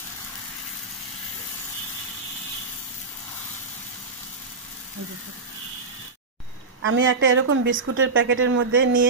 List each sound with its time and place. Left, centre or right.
6.8 s speech: right